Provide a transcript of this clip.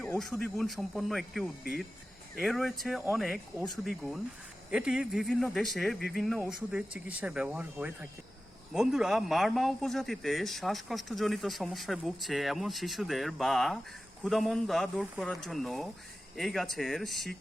ঔষধি গুণ সম্পন্ন একটি উদ্ভিদ। এর রয়েছে অনেক ঔষধি গুণ। এটি বিভিন্ন দেশে বিভিন্ন ওষুধের চিকিৎসায় ব্যবহার হয়ে থাকে। বন্ধুরা, মারমা উপজাতিতে শ্বাসকষ্টজনিত সমস্যায় ভুগছে এমন শিশুদের বা ক্ষুধামন্দা দূর করার জন্য এই গাছের শিকড়।